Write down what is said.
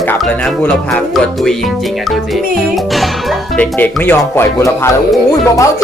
กลับแล้วนะบูรพากลัวตุยจริงๆอ่ะดูสิ เด็กๆไม่ยอมปล่อยบูรพาแล้วอุ้ยเบาๆ